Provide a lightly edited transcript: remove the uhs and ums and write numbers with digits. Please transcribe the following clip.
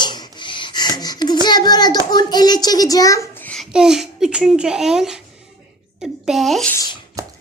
Arkadaşlar, bu arada 10 ele çekeceğim. Üçüncü el. 5.